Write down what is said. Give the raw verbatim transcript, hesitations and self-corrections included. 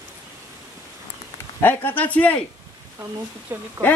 ए कतऽ छियै? हमहूँ किछो नहि।